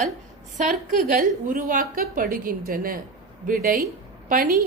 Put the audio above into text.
சர்க்குகள் உருவாக்கப்படுகின்றன. விடை பனி.